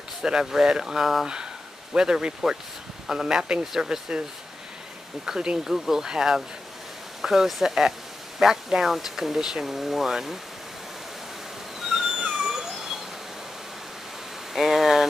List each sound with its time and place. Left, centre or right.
0.2 s speech: centre
5.2 s speech: centre
12.2 s cat: centre
14.5 s speech: centre